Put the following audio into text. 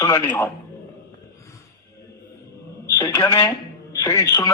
শুনানি হয়। সেইখানে সেই শুনানি।